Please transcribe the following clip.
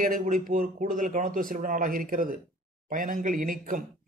கடைபிடிப்போர் கூடுதல் கவனத்தோடு செயல்படும் நாளாக இருக்கிறது. பயணங்கள் இனிக்கும்.